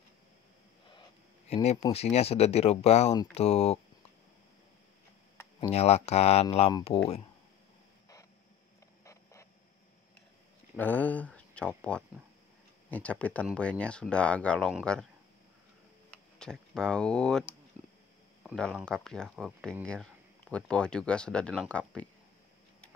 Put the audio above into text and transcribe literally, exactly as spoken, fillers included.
Ini fungsinya sudah dirubah untuk menyalakan lampu. Eh, copot. Ini capitan buainya sudah agak longgar. Cek baut, udah lengkap ya baut pinggir. Baut bawah juga sudah dilengkapi.